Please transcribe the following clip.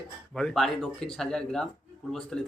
বাড়ি? বাড়ি দক্ষিণ সাজার গ্রাম, পূর্বস্থলী।